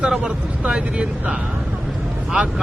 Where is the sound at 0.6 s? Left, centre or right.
Right.